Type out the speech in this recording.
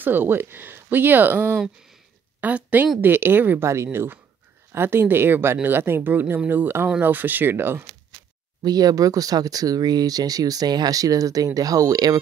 Up? What? But yeah, I think that everybody knew. I think that everybody knew. I think Brooke them knew. I don't know for sure though. But yeah, Brooke was talking to Ridge and she was saying how she doesn't think that Hope would ever